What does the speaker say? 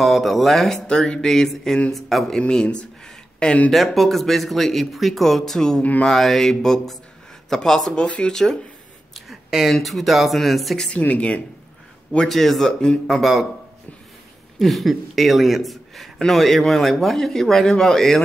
Called The Last 30 Days of Emmeans. And that book is basically a prequel to my books, The Possible Future and 2016 Again, which is about aliens. I know everyone like, why you keep writing about aliens?